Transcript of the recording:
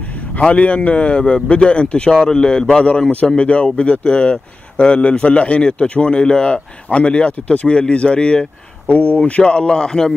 حاليا بدأ انتشار الباذرة المسمدة، وبدأت الفلاحين يتجهون إلى عمليات التسوية الليزرية، وإن شاء الله إحنا.